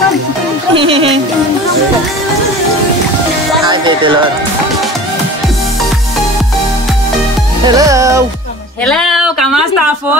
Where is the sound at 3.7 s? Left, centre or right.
Centre.